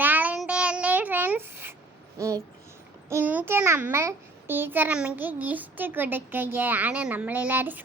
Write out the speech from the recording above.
ഒരാളുണ്ട് അല്ലേ ഫ്രണ്ട്സ്? എനിക്ക് നമ്മൾ ടീച്ചർ അമ്മയ്ക്ക് ഗിഫ്റ്റ് കൊടുക്കുകയാണ്. നമ്മളെല്ലാവരും.